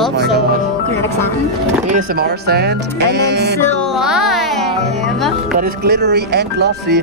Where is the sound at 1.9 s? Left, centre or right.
Right.